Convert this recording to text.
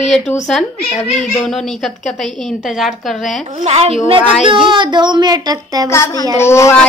ये ट्यूशन अभी दोनों निखत का इंतजार कर रहे हैं कि वो आएगी। 2 मिनट लगता है बस। तो वो।